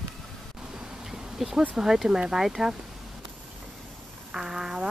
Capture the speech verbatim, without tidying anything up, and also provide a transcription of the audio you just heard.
Ich muss für heute mal weiter, aber